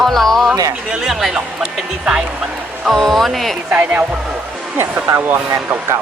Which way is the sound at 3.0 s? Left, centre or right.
Centre.